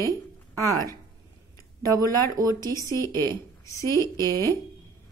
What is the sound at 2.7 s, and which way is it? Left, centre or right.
Speech, centre.